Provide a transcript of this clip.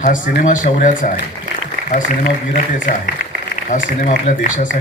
हा सिनेमा शौर्याचा आहे, हा सिनेमा वीरतेचा आहे, हा सिनेमा आपल्या देशासाठी.